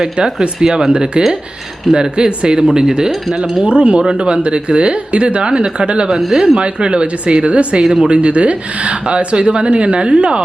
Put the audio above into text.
பர்ஃபெக்டாக கிறிஸ்பியாக வந்திருக்கு. இந்த இருக்குது, இது செய்து முடிஞ்சுது. நல்ல மொறு மொரண்டு வந்திருக்குது. இதுதான் இந்த கடலை வந்து மைக்ரோவேவ்ல வச்சு செய்கிறது. செய்து முடிஞ்சுது. ஸோ இது வந்து நீங்கள் நல்லா